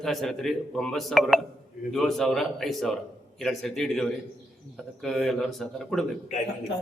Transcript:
ಶರತ್ ರೀ 9,000, 7,000, 5,000 ಎರಡು ಸರ್ತಿ ಹಿಡಿದೇವ್ರಿ. ಅದಕ್ಕೆ ಎಲ್ಲರೂ ಸಹಕಾರ ಕೊಡಬೇಕು.